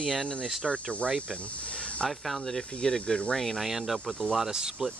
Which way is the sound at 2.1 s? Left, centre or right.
Centre.